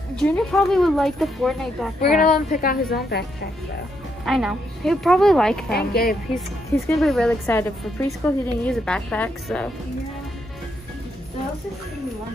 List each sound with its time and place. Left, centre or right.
0.1 s speech: centre
2.0 s a woman's voice: left
4.3 s speech: centre
5.7 s a woman's voice: left
6.3 s speech: centre